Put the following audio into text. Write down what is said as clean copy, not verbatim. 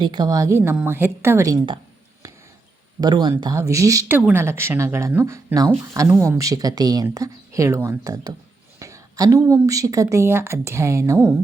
ನಮ್ಮ ಹೆತ್ತವರಿಂದ ಬರುವಂತಹ ವಿಶಿಷ್ಟ ಗುಣಲಕ್ಷಣಗಳನ್ನು ನಾವು ಅನುವಂಶಿಕತೆ ಅಂತ ಹೇಳುವಂಥದ್ದು. ಅನುವಂಶಿಕತೆಯ ಅಧ್ಯಯನವು.